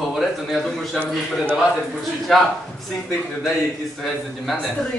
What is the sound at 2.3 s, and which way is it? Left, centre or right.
Speech, centre.